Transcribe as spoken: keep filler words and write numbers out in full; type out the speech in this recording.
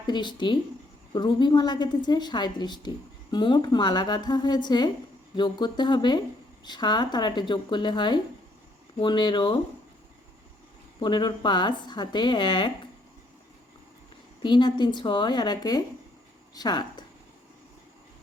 ত্রিশটি, রুবি মালা গেঁথেছে সাঁত্রিশটি। মোট মালা গাঁথা হয়েছে, যোগ করতে হবে সাত আর আটে যোগ করলে হয় পনেরো, পনেরোর পাঁচ হাতে এক, তিন আর তিন ছয় আর একে সাত।